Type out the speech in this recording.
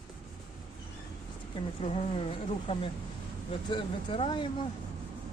З такими круговими рухами витираємо.